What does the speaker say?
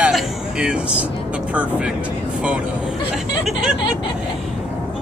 That is the perfect photo.